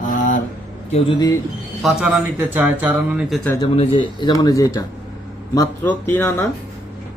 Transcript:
আর কেউ যদি 5 আনা নিতে চায়, 4 আনা নিতে চায়, যেমন এই যে এটা মাত্র 3 আনা।